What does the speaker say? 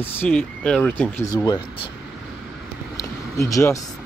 See, everything is wet. It just